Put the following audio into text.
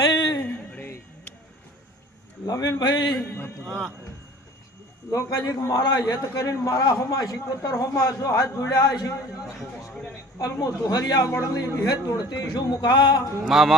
લવીનભાઈ, લોકાજી મારા હેત કરીને મારા હોમાં શિકોતર હોમાં જો હાથ જોડ્યા છે, અલમો દુહરિયા વડની વિહેત ધૂણતી શું મુખા.